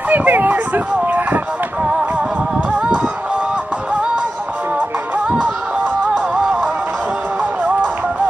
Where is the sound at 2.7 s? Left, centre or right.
Right.